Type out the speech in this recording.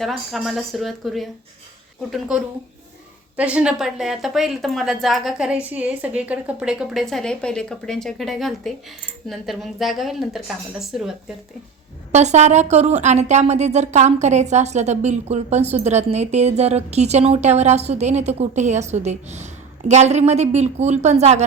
चला, कामाला सुरुवात करूया. कुठून करू प्रश्न पडलाय आता. पहिले तर मला जागा करायची आहे. सगळीकडे कपडे कपडे झाले. पहिले कपड्यांच्या घड्या घालते, नंतर मग जागा होईल, नंतर कामाला सुरुवात करते. पसारा करून आणि त्यामध्ये जर काम करायचं असलं तर बिलकुल पण सुधरत नाही. ते जर किचन ओट्यावर असू दे, नाही तर कुठेही असू दे, गॅलरीमध्ये बिलकुल पण जागा.